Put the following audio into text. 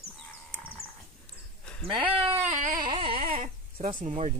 Será que não morde?